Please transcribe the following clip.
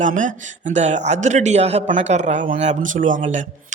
இல்லாமல் அந்த அதிரடியாக பணக்காரர் ஆவாங்க அப்படின்னு சொல்லுவாங்கள்ல.